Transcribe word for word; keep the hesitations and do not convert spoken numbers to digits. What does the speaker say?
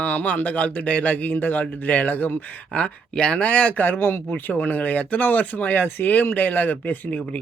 அந்த காலத்து டைலாகு, இந்த காலத்து டைலாகு, ஏன்னா கர்மம் பிடிச்சவனுங்களை எத்தனை வருஷமாயா சேம் டைலாகை பேசின்னு?